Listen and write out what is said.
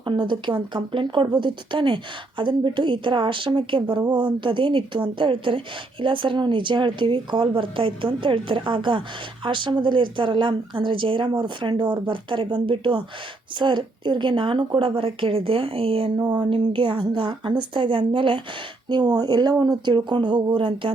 ಅನ್ನೋದಕ್ಕೆ ಒಂದು ಕಂಪ್ಲೇಂಟ್ ಕೊಡ್ಬೋದಿತ್ತು ತಾನೇ? ಅದನ್ನು ಬಿಟ್ಟು ಈ ಥರ ಆಶ್ರಮಕ್ಕೆ ಬರುವಂಥದ್ದೇನಿತ್ತು ಅಂತ ಹೇಳ್ತಾರೆ. ಇಲ್ಲ ಸರ್, ನಾವು ನಿಜ ಹೇಳ್ತೀವಿ, ಕಾಲ್ ಬರ್ತಾಯಿತ್ತು ಅಂತ ಹೇಳ್ತಾರೆ. ಆಗ ಆಶ್ರಮದಲ್ಲಿ ಇರ್ತಾರಲ್ಲ, ಅಂದರೆ ಜಯರಾಮ್ ಅವ್ರ ಫ್ರೆಂಡು ಅವ್ರು ಬರ್ತಾರೆ. ಬಂದುಬಿಟ್ಟು, ಸರ್ ಇವ್ರಿಗೆ ನಾನು ಕೂಡ ಬರೋಕ್ಕೆ ಹೇಳಿದ್ದೆ, ಏನು ನಿಮಗೆ ಹಂಗೆ ಅನ್ನಿಸ್ತಾ ಇದೆ ಅಂದಮೇಲೆ ನೀವು ಎಲ್ಲವನ್ನು ತಿಳ್ಕೊಂಡು ಹೋಗುರಂತೆ.